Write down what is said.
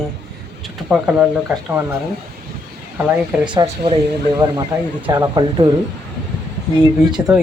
చుట్టుపక్కల వాళ్ళు కష్టం అన్నారు. అలాగే ఇక్కడ రిసార్ట్స్ కూడా ఏమీ లేవు అనమాట. ఇది చాలా పల్లెటూరు. ఈ బీచ్తో.